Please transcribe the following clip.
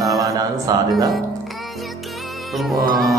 ആവാനാണ് സാധ്യത. അപ്പം.